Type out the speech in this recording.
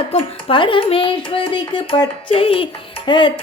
பரமேஸ்வரிக்கு பச்சை.